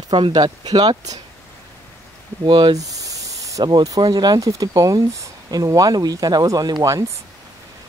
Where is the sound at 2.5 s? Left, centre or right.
Right.